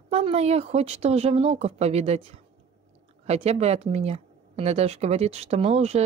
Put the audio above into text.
Мама моя хочет уже внуков повидать. Хотя бы от меня. Она даже говорит, что мы уже